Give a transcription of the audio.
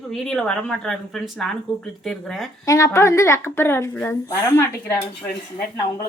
வீடியோவில் வரமாட்டுறாங்க ஃப்ரெண்ட்ஸ். நானும் கூப்பிட்டுட்டே இருக்கிறேன். எங்கள் அப்பா வந்து வெக்கப்படுறாரு ஃப்ரெண்ட்ஸ். வரமாட்டேங்கிறாங்க ஃப்ரெண்ட்ஸ். இல்லாட்டி நான் உங்களுக்கு.